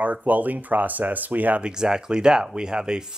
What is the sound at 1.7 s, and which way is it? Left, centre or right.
Speech, centre.